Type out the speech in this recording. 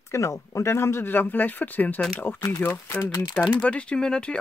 Genau. Und dann haben sie die Sachen vielleicht für 10 Cent, auch die hier. Dann würde ich die mir natürlich